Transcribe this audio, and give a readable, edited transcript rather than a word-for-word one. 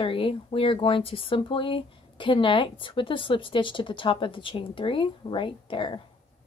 3, we are going to simply connect with the slip stitch to the top of the chain 3 right there.